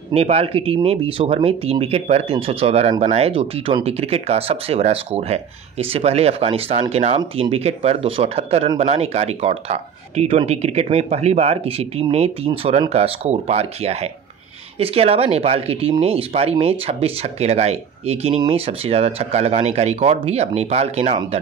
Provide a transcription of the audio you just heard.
नेपाल की टीम ने 20 ओवर में 3 विकेट पर 314 रन बनाए, जो T20 cricket का सबसे बड़ा स्कोर है। इससे पहले अफगानिस्तान के नाम 3 विकेट पर 278 रन बनाने का रिकॉर्ड था। T20 cricket में पहली बार किसी टीम ने 300 रन का स्कोर पार किया है। इसके अलावा नेपाल की टीम ने इस पारी में 26 छक्के लगाए। एक इनिंग में सबसे ज़्यादा छक्का लगाने का रिकॉर्ड भी अब नेपाल के नाम दर्ज।